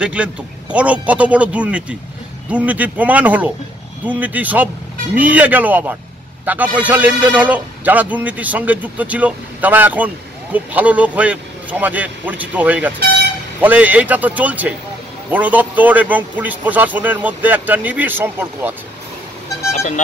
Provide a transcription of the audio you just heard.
দেখলেন তো কত বড় দুর্নীতি, দুর্নীতি প্রমাণ হলো, দুর্নীতি সব মিলিয়ে গেল। আবার টাকা পয়সা লেনদেন হলো, যারা দুর্নীতির সঙ্গে যুক্ত ছিল তারা এখন খুব ভালো লোক হয়ে সমাজে পরিচিত হয়ে গেছে। ফলে এইটা তো চলছে। বন দপ্তর এবং পুলিশ প্রশাসনের মধ্যে একটা নিবিড় সম্পর্ক আছে।